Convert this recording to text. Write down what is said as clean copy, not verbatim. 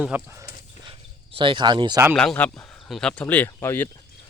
ครับ ใส่ขางนี่สามหลังครับเห็นครับทำเลเบาอิด